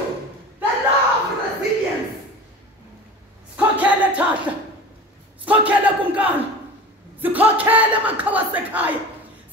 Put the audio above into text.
The law of resilience. Sikhokhele Thahla, sikhokhele Kumkani, sikhokhele maqhawe asekhaya.